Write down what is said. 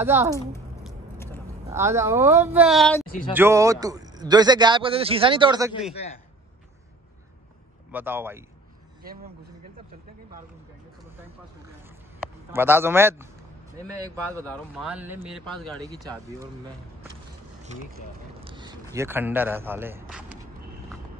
आजा आजा ओ मैं जो इसे गायब कर दे तो शीशा नहीं तोड़ सकती। बताओ भाई। गेम वेम कुछ नहीं खेलते, अब चलते हैं कहीं बाहर घूम के आएंगे, चलो टाइम पास हो गया। बता सुमेध। नहीं मैं एक बात बता रहा हूँ, मान ले मेरे पास गाड़ी की चाबी और मैं, ये क्या है? ये खंडर है साले।